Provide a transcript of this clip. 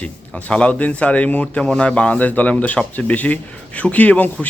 কারণ সালাউদ্দিন স্যার এই মুহূর্তে মনে হয় বাংলাদেশ দলের মধ্যে সবচেয়ে বেশি সুখী এবং খুশি।